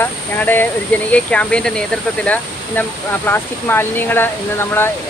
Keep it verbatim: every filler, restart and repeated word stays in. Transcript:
ഞങ്ങളുടെ ഒരു ജനകീയ ക്യാമ്പയിന്റെ നേതൃത്വത്തിൽ ഇന്ന് പ്ലാസ്റ്റിക് മാലിന്യങ്ങൾ ഇന്ന് നമ്മൾ.